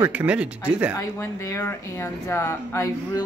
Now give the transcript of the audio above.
Were committed to do that. I went there and I really.